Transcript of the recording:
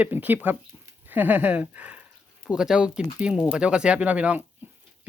เป็นคลิปครับ ผู้เขาเจ้ากินปิ้งหมูเขาเจ้าก็แซ่บอยู่เนาะพี่น้อง